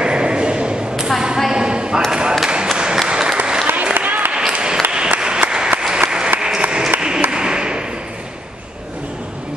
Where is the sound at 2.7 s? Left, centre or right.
Right.